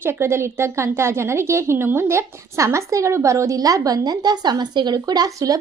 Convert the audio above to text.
ಚಕ್ರದಲ್ಲಿರ್ತಕ್ಕಂಥ ಜನರಿಗೆ ಇನ್ನು ಮುಂದೆ ಸಮಸ್ಯೆಗಳು ಬರೋದಿಲ್ಲ. ಬಂದಂಥ ಸಮಸ್ಯೆಗಳು ಕೂಡ ಸುಲಭ.